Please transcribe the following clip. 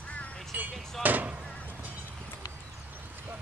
Hey, she'll get inside.